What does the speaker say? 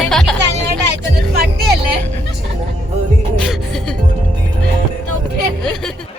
പട്ടിയല്ലേ?